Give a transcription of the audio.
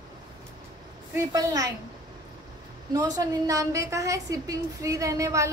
999, 999 का है, shipping free रहने वाला।